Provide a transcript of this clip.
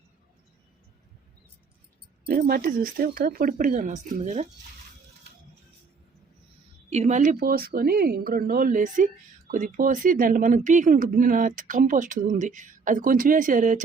మట్టి చూస్తే కదా పొడి పొడిగానే వస్తుంది కదా. ఇది మళ్ళీ పోసుకొని ఇంక 2 రోజులు వేసి కొద్దిగా పోసి దాంట్లో మనకి పీకింగ్ కంపోస్ట్ ఉంది, అది కొంచెం వేసి.